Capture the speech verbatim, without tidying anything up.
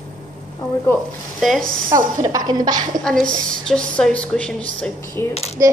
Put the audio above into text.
And we got this. Oh, put it back in the bag. And it's just so squishy and just so cute.